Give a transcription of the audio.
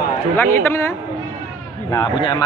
Lang hitam ini. Nah, punya.